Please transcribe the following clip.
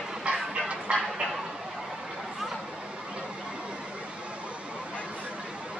(no speech)